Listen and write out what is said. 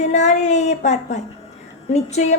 நாளிலேயே பார்ப்பாய். நிச்சயம்.